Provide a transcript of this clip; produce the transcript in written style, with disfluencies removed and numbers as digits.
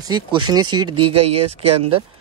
कुशनी seat दी गई है इसके अंदर।